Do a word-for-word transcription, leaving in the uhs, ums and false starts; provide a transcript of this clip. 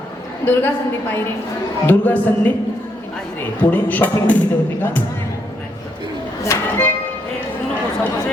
दुर्गा संदीप आहिरे. दुर्गा संदीप आहिरे. पुढे शॉपिंग गेले होते का?